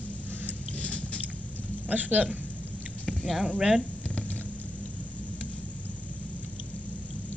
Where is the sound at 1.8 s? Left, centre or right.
Right.